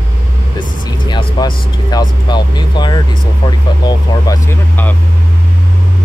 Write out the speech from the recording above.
This is ETS Bus 2012 New Flyer diesel 40-foot low floor bus unit of